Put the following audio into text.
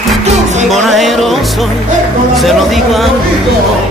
Bonajero soy, se lo digo al mundo.